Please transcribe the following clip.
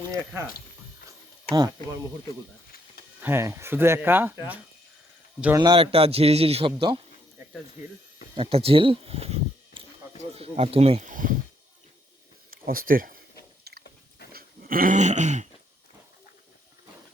তুমি একা। হ্যাঁ। তোমার মুহূর্তগুলো। হ্যাঁ, শুধু একা, ঝর্ণার একটা ঝিরিঝিরি শব্দ, একটা ঝিল, একটা ঝিল, আর তুমি অস্থির।